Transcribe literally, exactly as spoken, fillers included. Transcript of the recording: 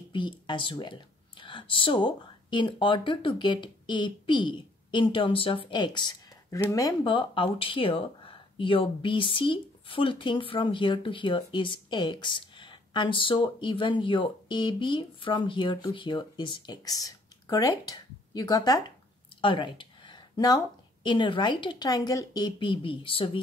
P as well. So in order to get A P in terms of x, remember out here your B C full thing from here to here is x, and so even your A B from here to here is x. Correct? You got that? All right. Now in a right triangle A P B, so we